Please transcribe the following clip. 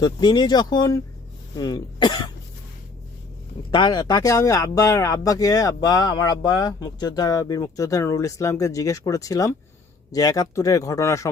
তো তিনি যখন তাকে আমি আমার আব্বা মুক্তিযোদ্ধা বীর মুক্তিযোদ্ধা নুরুল ইসলামকে জিজ্ঞেস করেছিলাম যে ৭১-এর ঘটনা।